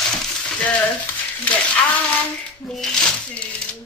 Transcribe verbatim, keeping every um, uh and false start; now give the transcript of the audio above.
Stuff that I need to.